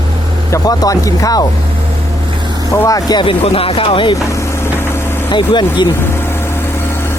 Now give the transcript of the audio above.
เฉพาะตอนกินข้าว เพราะว่าแกเป็นคนหาข้าวให้เพื่อนกิน